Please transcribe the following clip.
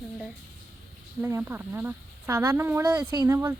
അല്ല, ഞാൻ പറഞ്ഞടാ, സാധാരണ മോള് ചെയ്യുന്ന പോലെ.